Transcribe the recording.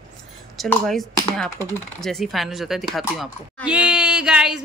चलो गाइज मैं आपको भी जैसे ही फाइनल हो जाता है दिखाती हूँ आपको। ये गाइज।